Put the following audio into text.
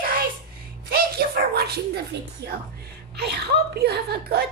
Guys, thank you for watching the video. I hope you have a good